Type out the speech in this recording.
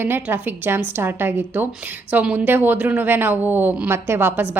Traffic jam start ಆಗಿತ್ತು. So ಮುಂದೆ ಹೋದ್ರೂ ನಾವು ಮತ್ತೆ ವಾಪಸ್.